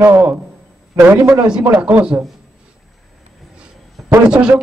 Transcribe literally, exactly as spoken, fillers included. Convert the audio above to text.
No, nos venimos y nos decimos las cosas. Por eso yo